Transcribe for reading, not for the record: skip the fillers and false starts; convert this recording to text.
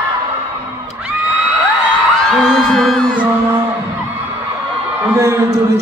네, 안녕하세요. 오늘 또.